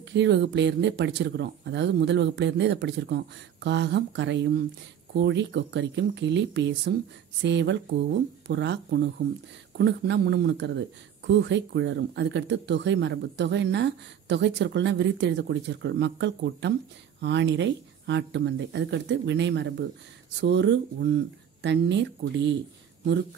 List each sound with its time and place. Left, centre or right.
0.1 s speech: right